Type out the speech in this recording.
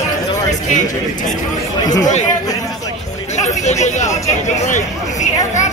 Chris King.